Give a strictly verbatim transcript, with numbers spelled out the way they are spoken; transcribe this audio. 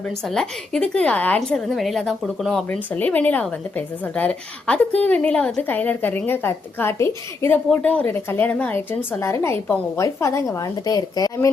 அப்படின்னு சொல்ல, இதுக்கு ஆன்சர் வந்து வெண்ணிலா தான் கொடுக்கணும் அப்படின்னு சொல்லி வெண்ணிலாவை வந்து பேச சொல்றாரு. அதுக்கு வெண்ணிலா வந்து கையில இருக்க ரிங்கை காட்டி, இதை போட்டு அவர் எனக்கு கல்யாணமே ஆயிடுச்சுன்னு சொன்னாரு, நான் இப்போ அவங்க ஒய்ஃபா தான் இங்க வாழ்ந்துட்டே இருக்கேன், ஐ மீன்.